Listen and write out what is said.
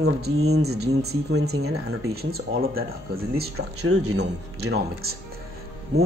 Of genes, gene sequencing and annotations, all of that occurs in the structural genomics.